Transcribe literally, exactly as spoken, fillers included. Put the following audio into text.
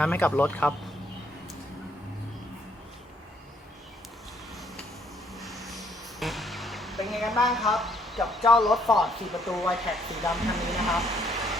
ำให้กับรถครับ เป็นไงกันบ้างครับ กับเจ้ารถฟอร์ดสี่ประตู Wildtrak สีดำคันนี้นะครับ